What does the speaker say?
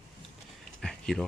ฮีโร่